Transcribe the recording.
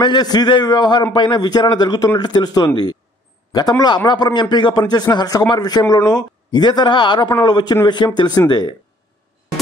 MLA Sridevi వ్యవహారంపైన విచారణ జరుగుతున్నట్లు తెలుస్తోంది. గతంలో అమలాపురం ఎంపీగా పనిచేసిన హర్షకుమార్ విషయంలోనూ ఇదే తరహా ఆరోపణలు వచ్చిన విషయం తెలిసిందే.